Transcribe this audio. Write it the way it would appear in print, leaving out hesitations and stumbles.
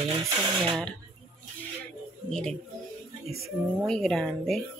Voy a enseñar. Miren, es muy grande.